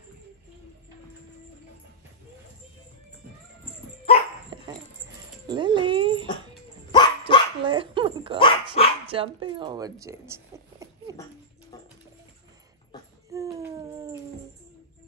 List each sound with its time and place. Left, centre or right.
5.5 s dog: centre
6.9 s dog: centre
7.6 s dog: centre
8.4 s dog: centre
9.1 s a woman's voice: centre
10.5 s a sound: centre
11.7 s music: centre
13.3 s a sound: centre